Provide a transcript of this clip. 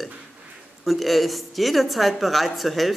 Und er ist jederzeit bereit zu helfen.